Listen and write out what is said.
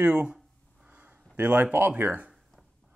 To the light bulb here.